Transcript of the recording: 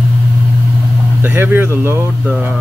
The heavier the load, the